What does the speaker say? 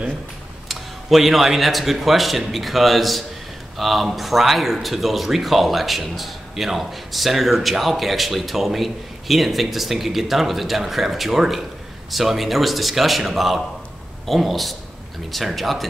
Well, you know, I mean, that's a good question because prior to those recall elections, you know, Senator Jauch actually told me he didn't think this thing could get done with a Democrat majority. So, I mean, there was discussion about almost, I mean, Senator Jauch didn't